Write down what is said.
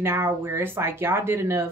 Now where it's like y'all did enough.